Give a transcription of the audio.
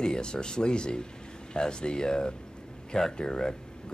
Hideous or sleazy, as the character.